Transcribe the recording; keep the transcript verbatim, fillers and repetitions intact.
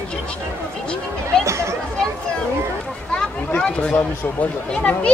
Чучки, козички, теленца, прасенца, Видях, това ми се обажда.